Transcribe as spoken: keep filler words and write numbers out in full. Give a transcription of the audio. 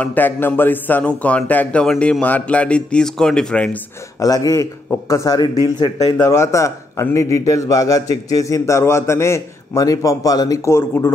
Contact number ఇస్తాను, contact అవ్వండి, మాట్లాడి తీసుకోండి ఫ్రెండ్స్. అలాగే ఒక్కసారి డీల్ సెట్ అయిన తర్వాత అన్ని డీటెయిల్స్ బాగా చెక్ చేసిన తర్వాతనే మనీ పంపాలని కోరుకుంటున్నాను.